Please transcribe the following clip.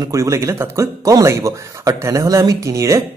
কৰিব লাগিলে তাতকৈ কম লাগিব। আৰু তেনেহ'লে আমি 3ৰে।